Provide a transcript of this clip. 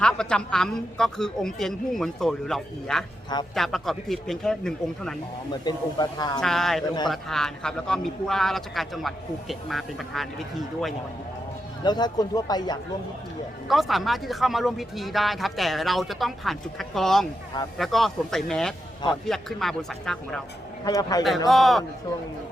พระประจำอัมก็คือองค์เตียนหู้หวนโซหรือเหล่าเอีย ครับ จะประกอบพิธีเพียงแค่หนึ่งองค์เท่านั้น อ๋อเหมือนเป็นองค์ประธาน ใช่เป็นองค์ประธานครับแล้วก็มีผู้ว่าราชการจังหวัดภูเก็ตมาเป็นประธานในพิธีด้วยในวันนี้ แล้วถ้าคนทั่วไปอยากร่วมพิธีอ่ะ ก็สามารถที่จะเข้ามาร่วมพิธีได้ครับ แต่เราจะต้องผ่านจุดคัดกรอง ครับ แล้วก็สวมใส่แมสก่อนที่จะขึ้นมาบนศาลเจ้าของเรา ให้อภัยกัน แต่ก็ เนาะช่วง